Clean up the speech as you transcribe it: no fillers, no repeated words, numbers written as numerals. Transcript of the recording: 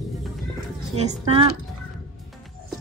Esta.